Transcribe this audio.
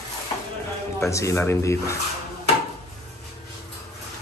May pansi na rin dito.